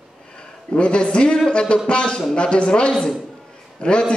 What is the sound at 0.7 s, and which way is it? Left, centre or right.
A man's voice, left.